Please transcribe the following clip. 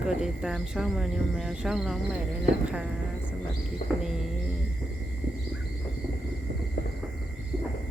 กดติดตามช่องมานิวแมวช่องน้องใหม่ด้วยนะคะสำหรับคลิปนี้